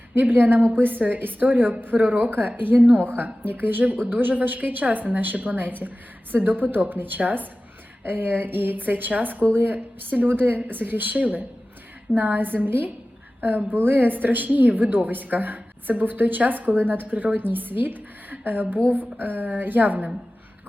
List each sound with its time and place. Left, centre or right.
0.1 s a woman's voice: right